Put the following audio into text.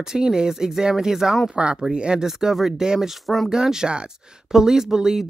Martinez examined his own property and discovered damage from gunshots. Police believe